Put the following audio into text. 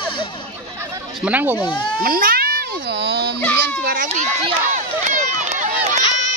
Menang kok mau? Menang. Oh, mbiyen juara siji kok.